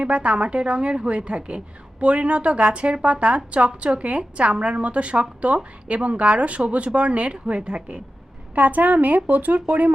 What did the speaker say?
বা তামাটে রঙের হয়ে থাকে। পরিণত গাছের পাতা চকচকে, চামড়ার মতো শক্ত এবং গাঢ় সবুজ বর্ণের হয়ে থাকে। কাঁচা আমে প্রচুর পরিমাণে।